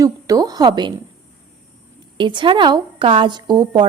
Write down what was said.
যুক্ত হবেন। এছাড়াও কাজ ও।